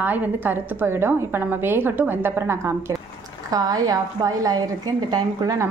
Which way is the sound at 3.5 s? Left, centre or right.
Right.